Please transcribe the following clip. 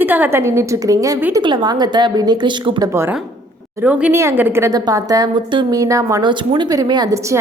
எதுக்காகத்தான் நின்றுட்டு இருக்கிறீங்க, வீட்டுக்குள்ள வாங்கத்த அப்படின்னு கிரிஷ் கூப்பிட போறான். ரோகிணி அங்கே இருக்கிறத பார்த்த முத்து, மீனா, மனோஜ் 3 பேருமே அதிர்ச்சி.